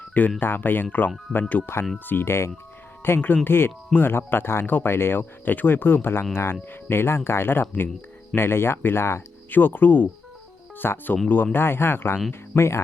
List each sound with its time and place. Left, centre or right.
0.1 s speech: left
9.5 s speech: left
12.3 s speech: left